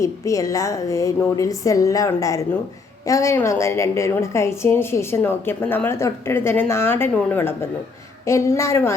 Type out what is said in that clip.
യിപ്പി എല്ലാം നൂഡിൽസ് എല്ലാം ഉണ്ടായിരുന്നു. ഞങ്ങൾ അങ്ങനെ രണ്ടുപേരും കൂടെ കഴിച്ചതിന് ശേഷം നോക്കിയപ്പോൾ നമ്മൾ തൊട്ടടുത്ത് തന്നെ നാടൻ ഊണ് വിളമ്പുന്നു. എല്ലാവരും.